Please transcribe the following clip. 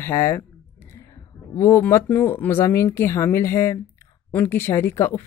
है वो मतनू मज़ामीन की हामिल है। उनकी शायरी का।